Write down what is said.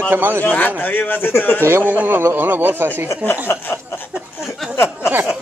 Tamales mañana. Te llevo una bolsa así.